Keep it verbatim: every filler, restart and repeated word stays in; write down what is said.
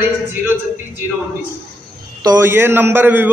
Zero छत्तीस zero उन्नीस। तो ये नंबर।